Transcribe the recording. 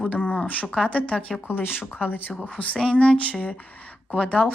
Будемо шукати, так як колись шукали цього Хусейна чи Квадал.